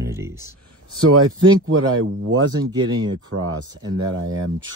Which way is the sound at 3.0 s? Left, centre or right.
Right.